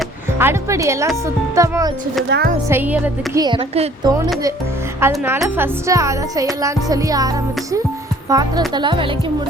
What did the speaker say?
அடுப்படியெல்லாம் சுத்தமாக வச்சுட்டு தான் செய்யறதுக்கு எனக்கு தோணுது. அதனால ஃபஸ்ட்டு அதை செய்யலான்னு சொல்லி ஆரம்பித்து பாத்திரத்தெல்லாம் விளக்கி.